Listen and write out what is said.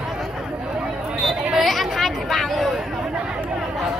Đấy, ăn hai thẻ vàng rồi.